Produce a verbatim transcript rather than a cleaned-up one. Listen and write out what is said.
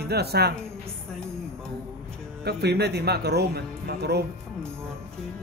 Rất là sang. Các phím đây thì mạ chrome này, mạ chrome.